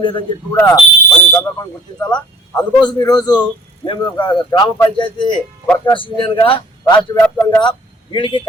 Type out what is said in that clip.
లేదని చెప్పి కూడా మనం ఈ సందర్భంగా గుర్తించాలా. అందుకోసం ఈరోజు మేము ఒక గ్రామ పంచాయతీ వర్కర్స్ యూనియన్ గా రాష్ట్ర వ్యాప్తంగా వీళ్ళకి.